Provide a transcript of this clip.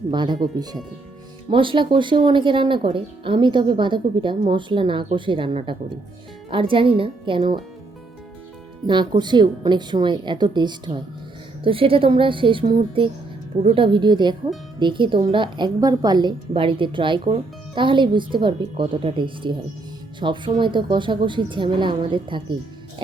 বাঁধাকপির সাথে। মশলা কষেও অনেকে রান্না করে, আমি তবে বাঁধাকপিটা মশলা না কষে রান্নাটা করি। আর জানি না কেন না কষেও অনেক সময় এত টেস্ট হয়। তো সেটা তোমরা শেষ মুহূর্তে পুরোটা ভিডিও দেখো, দেখে তোমরা একবার পারলে বাড়িতে ট্রাই করো, তাহলেই বুঝতে পারবে কতটা টেস্টি হয়। সব সময় তো কষাকষির ঝামেলা আমাদের থাকেই।